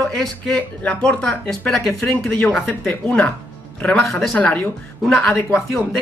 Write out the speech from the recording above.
Es que Laporta espera que Frenkie de Jong acepte una rebaja de salario, una adecuación de